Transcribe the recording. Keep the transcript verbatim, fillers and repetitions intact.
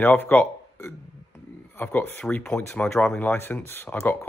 You know, I've got I've got three points on my driving license. I got